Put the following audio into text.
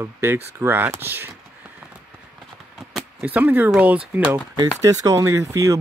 Big Skratch. Some of your roles, you know, it's disco only a few